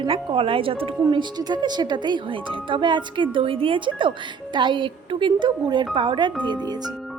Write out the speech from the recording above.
না, কলায় যতটুকু মিষ্টি থাকে সেটাতেই হয়ে যায়। তবে আজকে দই দিয়েছি তো, তাই একটু কিন্তু গুড়ের পাউডার দিয়ে দিয়েছি।